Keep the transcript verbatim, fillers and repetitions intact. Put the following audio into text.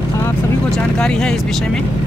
आप सभी को जानकारी है इस विषय में।